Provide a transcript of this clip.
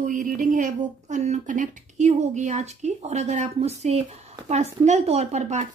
ये रीडिंग है वो कनेक्ट की होगी आज की। और अगर आप मुझसे पर्सनल तौर पर बात